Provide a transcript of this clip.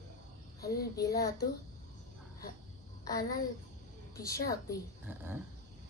Hal bilatu alal bisati.